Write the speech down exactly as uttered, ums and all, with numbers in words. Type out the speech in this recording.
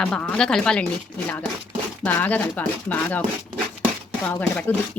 బాగా కలపాలండి, ఇలాగా బాగా కలపాలి. బాగా ఒక పావు గంట పట్టుద్ది.